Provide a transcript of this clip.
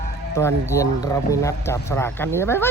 ตอนเย็นเรามีนัดจับสลากกันนี้บ๊ายบาย